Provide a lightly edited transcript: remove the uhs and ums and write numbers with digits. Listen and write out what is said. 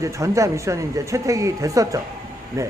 이제 전자 미션이 이제 채택이 됐었죠. 네.